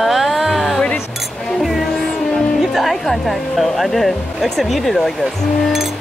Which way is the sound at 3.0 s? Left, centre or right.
Centre.